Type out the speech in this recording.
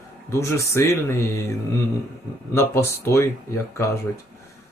Дуже сильний, на постой, як кажуть.